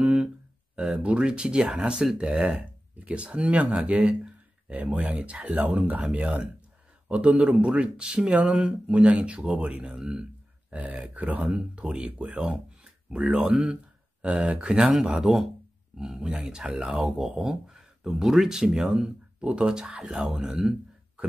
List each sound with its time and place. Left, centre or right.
0.0 s a sound: right
1.0 s speech: right
17.0 s speech: centre